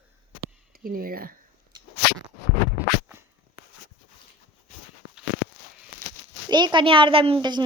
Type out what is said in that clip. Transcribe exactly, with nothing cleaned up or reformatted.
तीन वेळा. एक आणि अर्धा मिनिटाच्या.